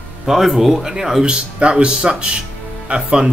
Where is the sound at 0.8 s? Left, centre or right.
Centre.